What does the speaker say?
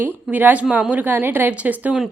విరాజ్ మామూలుగానే డ్రైవ్ చేస్తూ ఉంటాడు.